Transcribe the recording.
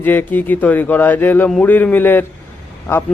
যে কি কি তৈরি করা হয়। যে হলো মুড়ির মিলের।